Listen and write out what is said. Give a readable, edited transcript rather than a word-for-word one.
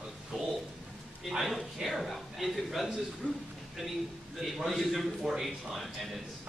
A goal. I don't care about that. If it runs as root, I mean, It runs as root for a time, and it's.